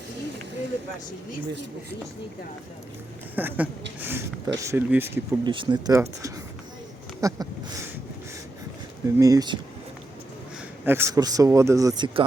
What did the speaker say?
І відкрили перший львівський публічний театр. Перший львівський публічний театр. Вміють екскурсоводи зацікавити.